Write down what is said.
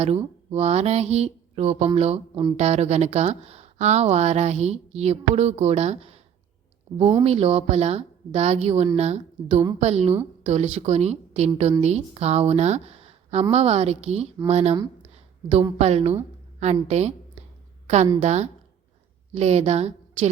వారాహి రూపంలో ఉంటారు గనుక ఆ వారాహి ఎప్పుడూ కూడా భూమి లోపల దాగి ఉన్న దుంపలను తొలుచుకొని తింటుంది. కావున అమ్మవారికి మనం దుంపలను అంటే కంద లేదా.